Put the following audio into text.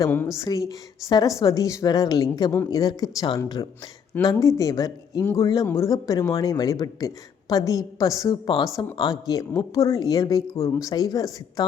ஸ்ரீ சரஸ்வதீஸ்வரர் லிங்கமும் இதற்குச் சான்று. நந்திதேவர் இங்குள்ள முருகப்பெருமானை வழிபட்டு பதி, பசு, பாசம் ஆகிய முப்பொருள் இயல்பைக் கூறும் சைவ.